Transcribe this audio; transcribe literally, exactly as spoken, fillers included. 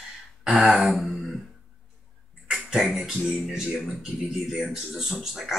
Um, que tem aqui a energia muito dividida entre os assuntos da casa.